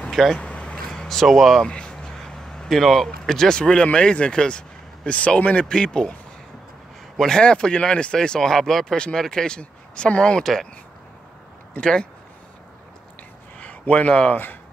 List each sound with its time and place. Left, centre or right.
0.1 s speech: centre
0.4 s vehicle: left
0.7 s a sound: centre
1.6 s a sound: centre
2.7 s speech: centre
7.2 s speech: centre
10.4 s speech: centre
11.8 s speech: centre
13.6 s speech: left